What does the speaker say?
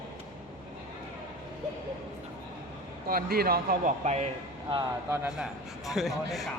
ตอนที่น้องเขาบอกไปตอนนั้นน่ะน้องเขาได้กล่าว